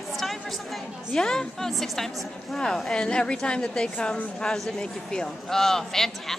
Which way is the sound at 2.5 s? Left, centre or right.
Centre.